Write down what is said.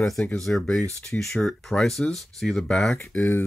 I think is their base t-shirt prices. See, the back is